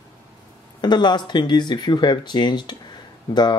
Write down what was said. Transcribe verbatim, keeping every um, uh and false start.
And the last thing is, if you have changed the